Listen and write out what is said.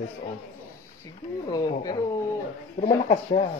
Years old. Siguro, pero Pero malakas siya.